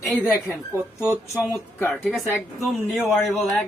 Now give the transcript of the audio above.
এই দেখেন কত চমৎকার, ঠিক আছে, একদম নিউ অ্যারাইভাল।